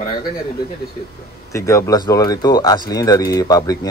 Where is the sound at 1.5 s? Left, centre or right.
Centre.